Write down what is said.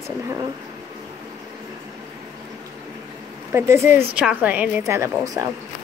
Somehow. But this is chocolate and it's edible, so.